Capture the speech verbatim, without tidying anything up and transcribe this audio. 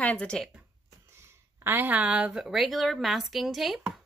Kinds of tape. I have regular masking tape.